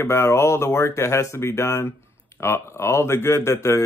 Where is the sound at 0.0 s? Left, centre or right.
Left.